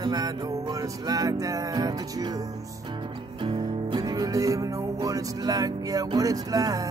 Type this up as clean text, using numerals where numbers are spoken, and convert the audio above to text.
I know what it's like to have to choose. If you really even know what it's like, yeah, what it's like.